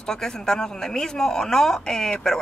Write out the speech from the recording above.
Toque sentarnos donde mismo o no, pero bueno.